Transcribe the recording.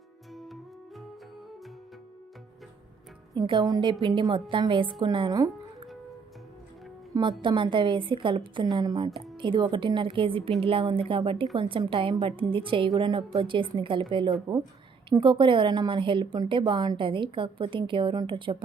ఇంకా ఉండే పిండి మొత్తం వేసుకున్నాను. మొత్తం అంతా వేసి కలుపుతున్నాను అనమాట. ఇది 1.5 కేజీ పిండిలాగా ఉంది కాబట్టి కొంచెం టైం పట్టింది. చేయి కూడా నొప్పి వచ్చేసింది కలిపేలోపు. ఇంకొకరు ఎవరైనా మన హెల్ప్ ఉంటే బాగుంటుంది, కాకపోతే ఇంకెవరు ఉంటారు చెప్పండి.